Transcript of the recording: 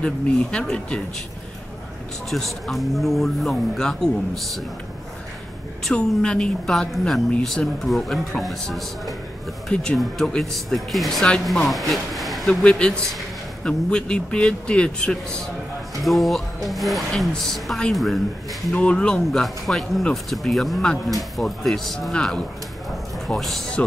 Of me heritage. It's just I'm no longer homesick. Too many bad memories and broken promises. The pigeon ducats, the quayside market, the whippets and Whitley Bay day trips, though awe-inspiring, no longer quite enough to be a magnet for this now posh.